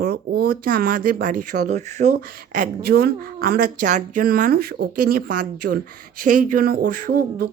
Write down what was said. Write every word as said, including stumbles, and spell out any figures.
ও হচ্ছে আমাদের বাড়ির সদস্য একজন, আমরা চারজন মানুষ, ওকে নিয়ে পাঁচজন। সেই জন্য ওর সুখ দুঃখ।